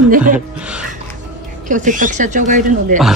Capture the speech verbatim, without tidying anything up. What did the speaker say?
ね。今日せっかく社長がいるので。